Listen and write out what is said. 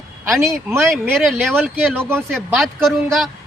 आणि मैं मेरे लेवल के लोगों से बात करूंगा।